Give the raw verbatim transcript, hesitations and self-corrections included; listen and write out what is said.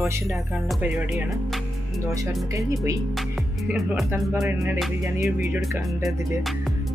ദോശ ഉണ്ടാക്കാനുള്ള പരിപാടിയാണ്. ദോശ പറഞ്ഞ് കരുതി പോയി. വർത്താനം പറയുന്നിടയിൽ ഞാൻ ഈ വീഡിയോ എടുക്കാണ്ടതിൽ.